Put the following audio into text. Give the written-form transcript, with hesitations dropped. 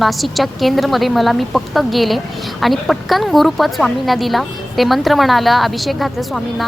नाशिकच्या केंद्रमध्ये मला मी फक्त गेले आणि पटकन गुरुपद स्वामींना दिला, ते मंत्र म्हणाला, अभिषेक घातला स्वामींना.